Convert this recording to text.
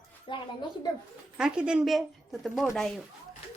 લાકડા નાખી દઉં. નાખી દે ને બે તો તો બહુ ડાયો.